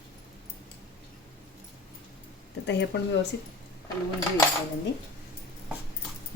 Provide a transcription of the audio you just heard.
तर हे आपण व्यवस्थित हलवून घेऊया पहिल्यांदा.